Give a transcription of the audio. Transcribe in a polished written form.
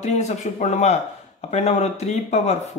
3 substitute பண்ணுமா? அப்போ என்ன வரும்? 3 power.